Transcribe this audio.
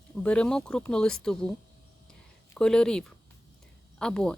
Беремо крупнолистову кольорів або